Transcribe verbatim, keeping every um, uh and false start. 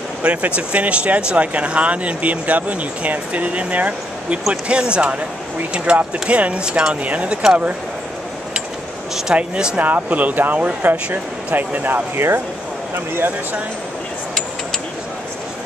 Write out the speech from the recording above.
But if it's a finished edge like on a Honda and B M W and you can't fit it in there, we put pins on it where you can drop the pins down the end of the cover. Just tighten this knob, put a little downward pressure, tighten the knob here. Come to the other side.